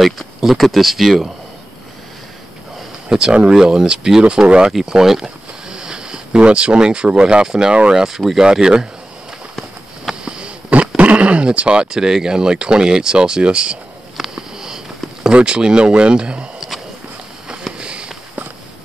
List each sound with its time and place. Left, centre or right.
0.0 s speech: centre
3.1 s speech: centre
7.9 s speech: centre
10.2 s wild animals: centre
11.0 s speech: right
14.1 s sniff: centre
15.3 s speech: centre
16.5 s walk: centre
17.7 s a sound: centre